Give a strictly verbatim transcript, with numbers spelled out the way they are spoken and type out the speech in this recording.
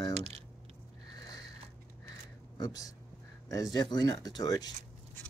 Oops, that is definitely not the torch.